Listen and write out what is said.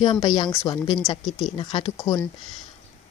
ชื่อมไปยังสวนเบญจกิตินะคะทุกคน